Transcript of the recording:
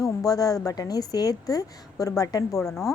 9வது பட்டனையும் சேர்த்து ஒரு பட்டன் போடணும்.